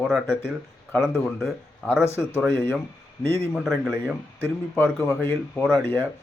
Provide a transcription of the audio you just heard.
போராட்டத்தில் கலந்து கொண்டு அரசு துறையையும் நீதிமன்றங்களையும் திரும்பி பார்க்கும் வகையில் போராடிய.